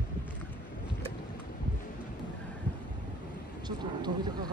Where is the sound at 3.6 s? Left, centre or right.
Centre.